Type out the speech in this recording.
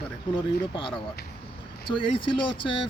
পারে, 15 euro per hour. তো এই ছিল হচ্ছে।